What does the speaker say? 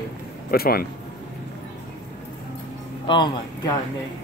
Which one? Oh my god, Nick.